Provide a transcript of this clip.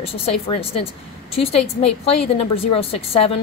So say, for instance, two states may play the number 067.